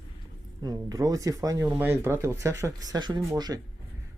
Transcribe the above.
Ну, дрова ці файні, воно має брати оце, все, що він може.